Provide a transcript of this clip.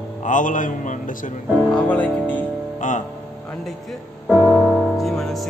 ஆவலாயும் அண்டை சேரும். ஆவலாய்க்கு டி, அண்டைக்கு G minor.